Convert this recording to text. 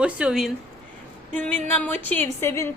Ось він. Він намочився, він.